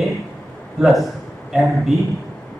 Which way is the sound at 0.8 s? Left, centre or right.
Centre.